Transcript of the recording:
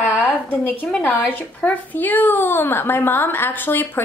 Have the Nicki Minaj perfume. My mom actually